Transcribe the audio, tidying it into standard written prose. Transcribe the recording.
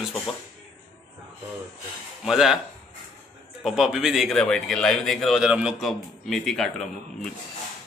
पापा, मजा है। पापा अभी भी देख रहे हैं बैठ के, लाइव देख रहे हो। उधर हम लोग का मेथी काट रहे हम लोग।